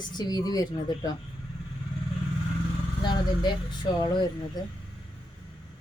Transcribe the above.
വീതി വരുന്നത് കേട്ടോ. ഇതാണ് ഇതിന്റെ ഷോള് വരുന്നത്.